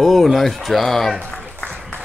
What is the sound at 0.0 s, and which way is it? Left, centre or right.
Speech, centre.